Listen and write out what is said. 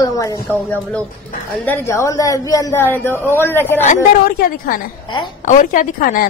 हमारे का हो गया। हम लोग अंदर जाओ, अंदर भी अंदर आने दो और रखे अंदर। और क्या दिखाना है? और क्या दिखाना है?